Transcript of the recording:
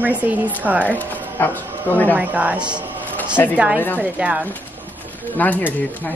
Mercedes car. Out. Go lay down. Oh my gosh. She's dying to put it down. Not here, dude. Not